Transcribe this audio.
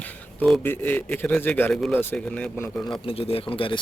তো এখানে যে গাড়িগুলো আছে, এখানে মনে করেন আপনি যদি এখন গাড়ি